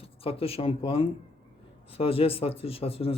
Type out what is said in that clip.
Katı şampuan sadece saçınızı.